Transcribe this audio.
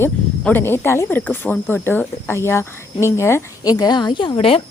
உடனே தலைவருக்கு ஃபோன் போட்டு, ஐயா நீங்கள் எங்கள் ஐயாவோட